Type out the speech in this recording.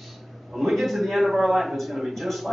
When we get to the end of our life, it's going to be just like